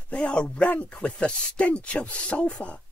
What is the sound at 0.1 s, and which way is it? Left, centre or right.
Speech, left.